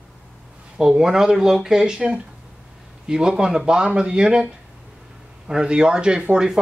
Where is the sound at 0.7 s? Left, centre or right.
Centre.